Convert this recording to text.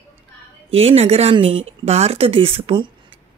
ఏ నగరాన్ని భారతదేశపు